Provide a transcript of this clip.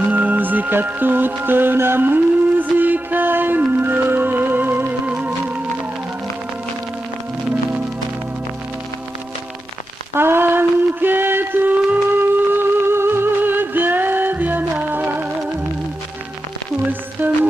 Musica, tutto è una musica in me. Anche tu devi amare questa.